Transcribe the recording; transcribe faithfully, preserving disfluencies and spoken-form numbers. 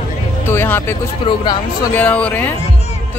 तो यहाँ पे कुछ प्रोग्राम्स वगैरह हो रहे हैं। तो।